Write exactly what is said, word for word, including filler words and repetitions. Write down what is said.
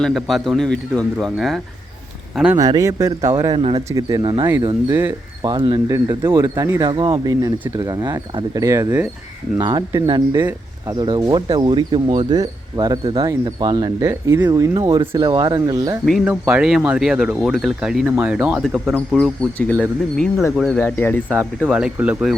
நண்டை பார்த்தோன்னே விட்டுட்டு வந்துடுவாங்க. ஆனால் நிறைய பேர் தவறாக நினச்சிக்கிட்டு என்னென்னா, இது வந்து பால் நண்டுன்றது ஒரு தனி ரகம் அப்படின்னு நினச்சிட்டு இருக்காங்க. அது கிடையாது. நாட்டு நண்டு அதோட ஓட்டை உரிக்கும் போது வரது தான் இந்த பால் நண்டு. இது இன்னும் ஒரு சில வாரங்களில் மீண்டும் பழைய மாதிரி அதோட ஓடுகள் கடினமாயிடும். அதுக்கப்புறம் புழு பூச்சிகள்லேருந்து மீன்களை கூட வேட்டையாடி சாப்பிட்டுட்டு வலைக்குள்ளே போய்.